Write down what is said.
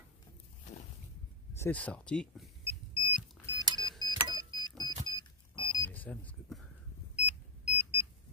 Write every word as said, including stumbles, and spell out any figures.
C'est sorti. On va enlever ça parce que...